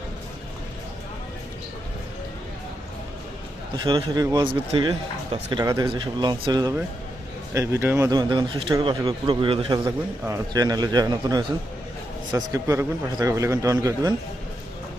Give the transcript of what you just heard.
তো সরাসরি ওয়াইজঘাট থেকে আজকে ঢাকা থেকে যেসব লঞ্চ ছেড়ে যাবে এই ভিডিওর মাধ্যমে দেখানোর চেষ্টা করবো। আশা করি পুরো ভিডিওতে সাথে থাকবেন। আর চ্যানেলে যারা নতুন হয়েছেন সাবস্ক্রাইব করে রাখবেন, পাশে থাকা বেল আইকনটা অন করে দেবেন।